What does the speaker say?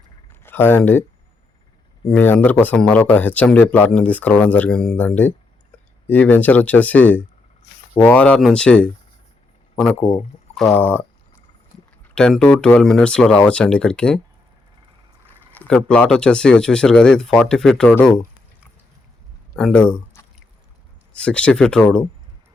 Hi అండి, మీ అందరి కోసం మరొక హెచ్ఎండిఏ ప్లాట్ని తీసుకురావడం జరిగిందండి. ఈ వెంచర్ వచ్చేసి ఓఆర్ఆర్ నుంచి మనకు ఒక 10 టు 12 మినిట్స్లో రావచ్చండి ఇక్కడికి. ఇక్కడ ప్లాట్ వచ్చేసి చూసారు కదా, ఇది 40 feet road and 60 feet road.